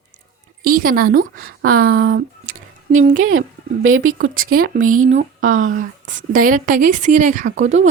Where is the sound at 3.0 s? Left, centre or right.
Right.